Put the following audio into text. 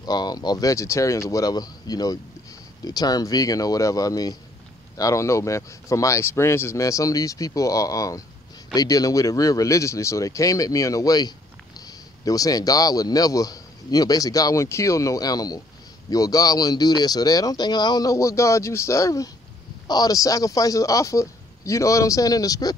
Or vegetarians or whatever, you know, the term vegan or whatever. I mean, I don't know, man. From my experiences, man, some of these people are, they dealing with it real religiously. So they came at me in a way they were saying God would never, you know, basically God wouldn't kill no animal. You know, God wouldn't do this or that. I'm thinking, I don't know what God you serving. All the sacrifices offered, you know what I'm saying, in the scripture.